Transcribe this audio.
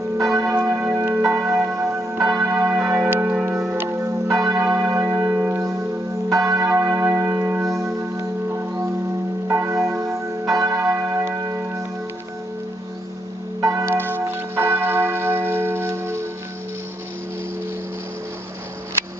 (no speech)